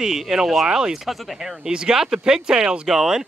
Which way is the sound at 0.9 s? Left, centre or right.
Centre.